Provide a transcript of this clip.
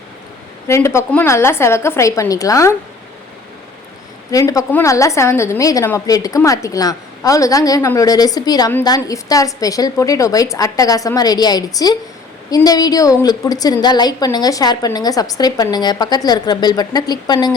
ரெண்டு பக்கமும் நல்லா செவக்க ஃப்ரை பண்ணிக்கலாம். ரெண்டு பக்கமும் நல்லா செவந்ததுமே இதை நம்ம பிளேட்டுக்கு மாற்றிக்கலாம். அவ்வளோதாங்க, நம்மளோட ரெசிபி ரம்தான் இஃப்தார் special potato bytes அட்டகாசமாக ரெடி ஆயிடுச்சு. இந்த வீடியோ உங்களுக்கு பிடிச்சிருந்தா லைக் பண்ணுங்கள், ஷேர் பண்ணுங்கள், சப்ஸ்கிரைப் பண்ணுங்கள். பக்கத்தில் இருக்கிற பெல் பட்டனை கிளிக் பண்ணுங்கள்.